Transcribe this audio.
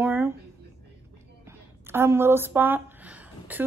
More little spot.